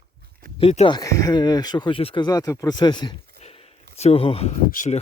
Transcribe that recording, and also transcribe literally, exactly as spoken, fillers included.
І так, е, що хочу сказати, в процесі цього шляху.